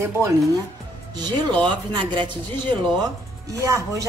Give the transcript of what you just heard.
Cebolinha, jiló, vinagrete de jiló e arroz.